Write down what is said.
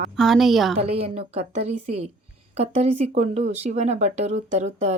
ಆನೆಯ ತಲೆಯನ್ನು ಕತ್ತರಿಸಿಕೊಂಡು ಶಿವನ ಭಟ್ಟರು ತರುತ್ತಾರೆ.